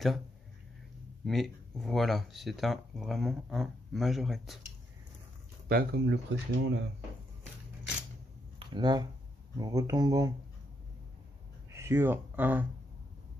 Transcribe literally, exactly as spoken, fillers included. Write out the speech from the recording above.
Mais voilà, c'est un vraiment un Majorette. Pas comme le précédent là. Là, nous retombons sur un.